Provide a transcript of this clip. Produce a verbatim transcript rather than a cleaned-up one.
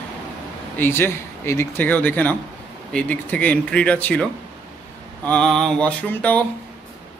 এই যে এই দিক থেকেও দেখে নাও, এই দিক থেকে এন্ট্রিটা ছিল। ওয়াশরুমটাও।